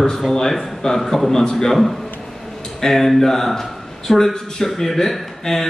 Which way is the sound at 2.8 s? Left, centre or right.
Centre.